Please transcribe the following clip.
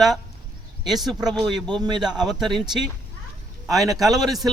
యేసు ప్రభు ఈ భూమి మీద అవతరించి ఆయన కల్వరి.